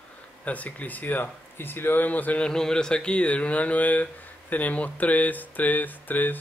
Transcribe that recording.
La ciclicidad. Y si lo vemos en los números aquí, del 1 al 9, tenemos 3, 3, 3,